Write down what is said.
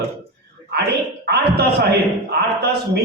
आणि 8 तास आहेत, 8 तास मी.